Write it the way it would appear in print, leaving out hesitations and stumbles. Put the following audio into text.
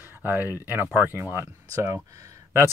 in a parking lot. So that's